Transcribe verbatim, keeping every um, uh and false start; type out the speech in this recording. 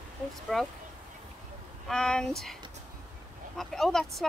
Oh, it's broke. And that, oh, that's